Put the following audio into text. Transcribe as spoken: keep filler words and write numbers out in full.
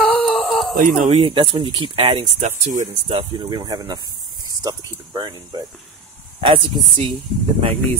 Well, you know, we that's when you keep adding stuff to it and stuff. You know, we don't have enough stuff to keep it burning. But as you can see, the magnesium.